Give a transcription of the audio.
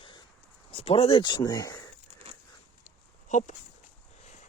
Sporadyczny. Hop.